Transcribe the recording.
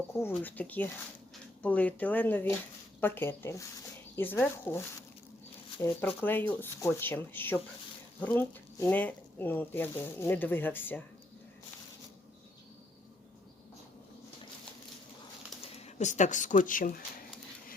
Упаковую в такі поліетиленові пакети. І зверху проклею скотчем, щоб ґрунт не, ну, якби, не двигався. Ось так скотчем.